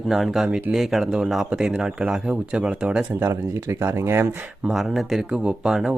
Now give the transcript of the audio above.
4ஆம் வீட்டிலேயே கடந்த ஒரு 45 நாட்களாக உச்ச பலத்தோட சஞ்சாரம் செஞ்சிட்டு இருக்காருங்க. மரணத்திற்கு ஒப்பான.